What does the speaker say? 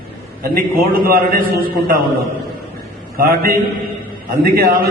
అన్ని కోడ్ ద్వారానే చూసుకుంటా ఉన్నాం. కాబట్టి అందుకే.